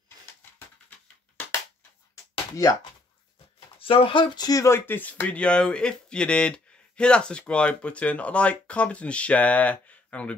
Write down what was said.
Yeah. So I hope you liked this video. If you did, hit that subscribe button, like, comment and share. And I'll be